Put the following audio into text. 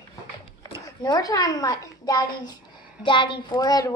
Another time my daddy forehead.